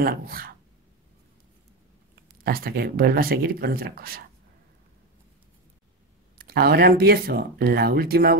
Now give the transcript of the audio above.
La aguja hasta que vuelva a seguir con otra cosa. Ahora empiezo la última.